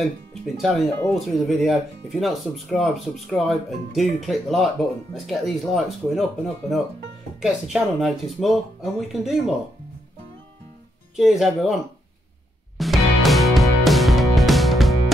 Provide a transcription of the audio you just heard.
It's been telling you all through the video. If you're not subscribed, subscribe and do click the like button. Let's get these likes going up and up and up. Gets the channel noticed more and we can do more. Cheers everyone.